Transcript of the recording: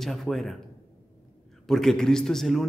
Echa fuera. Porque Cristo es el